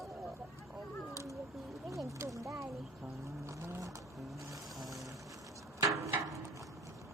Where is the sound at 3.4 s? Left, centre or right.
Right.